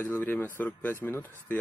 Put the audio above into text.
Время 45 минут.